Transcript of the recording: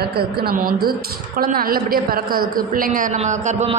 பிறக்கிறதுக்கு நம்ம வந்து குழந்த நல்லபடியாக பிறக்கறதுக்கு பிள்ளைங்க நம்ம கர்ப்பமாக.